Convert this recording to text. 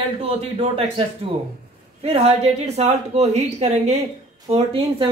Al2O3 dot XH2O। फिर hydrated salt को heat करेंगे 14।